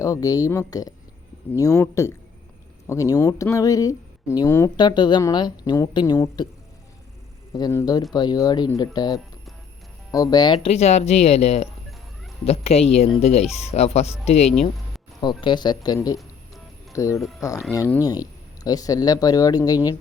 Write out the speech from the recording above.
ഓ ഗെയിമൊക്കെ ന്യൂട്ട്. Okay, ന്യൂട്ട് എന്ന പേര് ന്യൂട്ടാട്ടത് നമ്മളെ ന്യൂട്ട്. എന്തോ ഒരു പരിപാടി ഉണ്ട്. Tap. ഓ battery charge ചെയ്യാലേ. ഇതൊക്കെ എന്ത് ഗൈസ്. ആ ഫസ്റ്റ് കഴിഞ്ഞു. Okay, second, third. ആ ഞഞ്ഞായി ഗൈസ്. എല്ലാ പരിപാടിയും കഴിഞ്ഞ്.